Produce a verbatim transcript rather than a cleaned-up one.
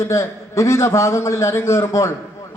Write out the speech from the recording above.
വിവിധ ഭാഗങ്ങളിൽ അരങ്ങേറുമ്പോൾ.